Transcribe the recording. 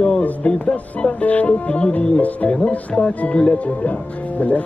Звезды достать, чтоб единственным стать для тебя, для.